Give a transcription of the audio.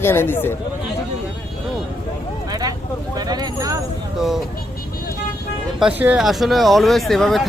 এনে দিছে। তো এপাশে আসলে অলওয়েজ এভাবে।